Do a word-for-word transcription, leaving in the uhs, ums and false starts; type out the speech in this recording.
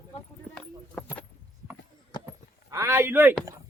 हा इलोय.